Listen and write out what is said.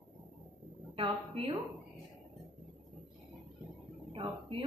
Top view, top view.